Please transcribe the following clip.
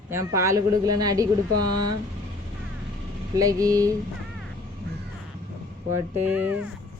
ஏன் பால் கொடுக்கலன்னு அடி கொடுப்போம் பிள்ளைக்கு போட்டு.